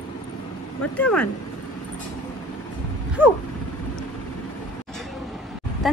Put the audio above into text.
What that one? How?